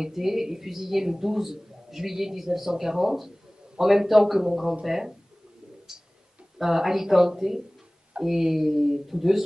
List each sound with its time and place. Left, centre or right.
0.0 s speech: centre
5.9 s a sound: right
6.6 s speech: centre